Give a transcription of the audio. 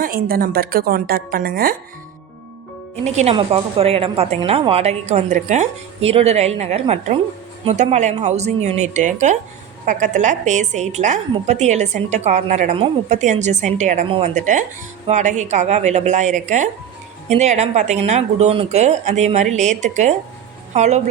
இந்த நம்பருக்கு காண்டாக்ட் பண்ணுங்கள். இன்றைக்கி நம்ம பார்க்க போகிற இடம் பார்த்திங்கன்னா வாடகைக்கு வந்திருக்கு. ஈரோடு ரயில் நகர் மற்றும் முத்தம்பாளையம் ஹவுசிங் யூனிட்டுக்கு பக்கத்தில் பேஸ் 8ல் 37 சென்ட் கார்னர் இடமும் 35 சென்ட் இடமும் வந்துட்டு வாடகைக்காக அவைலபிளாக இருக்குது. இந்த இடம் பார்த்திங்கன்னா குடோனுக்கு, அதே மாதிரி லேத்துக்கு, ஹாலோ.